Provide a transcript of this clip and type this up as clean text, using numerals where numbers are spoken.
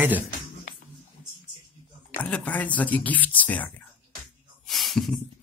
Alle beide seid ihr Giftzwerge.